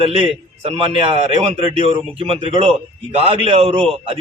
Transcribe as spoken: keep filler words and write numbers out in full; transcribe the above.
ಸನ್ಮಾನ್ಯ ರೇವಂತ್ ರೆಡ್ಡಿ ಅವರು ಮುಖ್ಯಮಂತ್ರಿಗಳು ಈಗಾಗಲೇ ಅವರು.